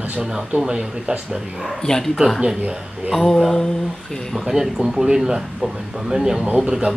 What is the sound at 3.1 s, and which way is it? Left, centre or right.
Speech, centre.